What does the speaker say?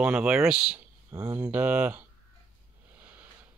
Coronavirus, and.